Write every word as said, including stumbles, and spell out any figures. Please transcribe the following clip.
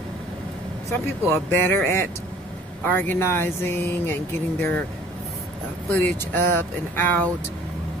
Some people are better at organizing and getting their footage up and out.